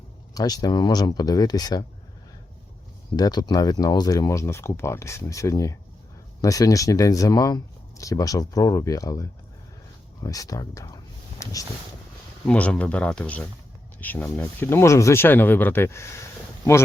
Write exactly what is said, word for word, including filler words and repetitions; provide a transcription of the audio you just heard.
Бачите, ми можемо подивитися, де тут навіть на озері можна скупатися. На сьогодні, на сьогоднішній день зима, хіба що в прорубі, але ось так, да. Бачите, можемо вибирати вже те, що нам необхідно. Можемо, звичайно, вибрати. Можемо.